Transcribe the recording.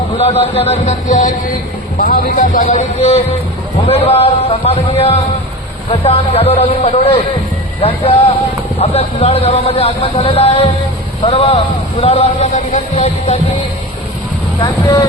सुलाडवासियांना विनंती आहे की महाविकास आघाडीचे उमेदवार सन्माननीय प्रशांत यादवराव पडोळे यांच्या आपल्या सुलाड गावामध्ये आगमन झालेलं आहे. सर्व सुलाडवासियांना विनंती आहे की त्यांनी त्यांचे.